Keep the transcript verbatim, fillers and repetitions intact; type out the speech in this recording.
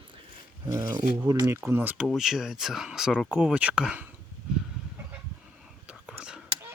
Е, Угольник у нас получается сороковочка. Так вот.